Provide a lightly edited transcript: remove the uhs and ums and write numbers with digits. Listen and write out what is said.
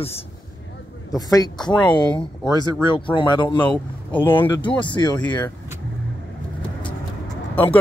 The fake chrome, or is it real chrome? I don't know, along the door seal here. I'm going